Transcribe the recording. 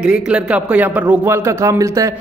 Grey colour का आपको यहाँ पर रॉकवॉल का काम मिलता है।